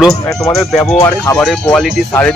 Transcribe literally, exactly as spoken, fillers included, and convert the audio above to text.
তোমাদের ব্যবহার, খাবারের কোয়ালিটি, সার্ভিস।